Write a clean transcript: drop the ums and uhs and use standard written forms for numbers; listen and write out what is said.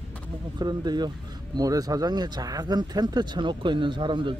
그런데요, 모래사장에 작은 텐트 쳐놓고 있는 사람들.